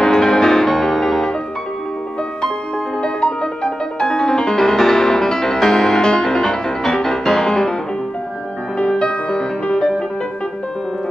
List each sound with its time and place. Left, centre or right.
0.0 s music: centre
3.0 s music: centre
8.7 s music: centre